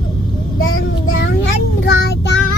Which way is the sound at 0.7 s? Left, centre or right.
Left.